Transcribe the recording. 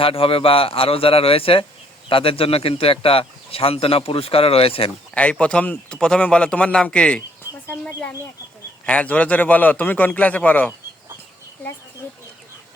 Third হবে বা আরও যারা রয়েছে তাদের জন্য কিন্তু একটা সান্ত্বনা পুরস্কারও রয়েছেন। এই প্রথমে বলো, তোমার নাম কি? মোসাম্মদ লামিয়া খাতুন। হ্যাঁ, জোরে জোরে বলো, তুমি কোন ক্লাসে পড়ো? ক্লাস 3।